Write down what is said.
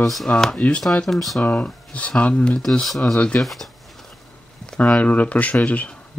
Was a used item, so just handed me this as a gift, and I really appreciate it.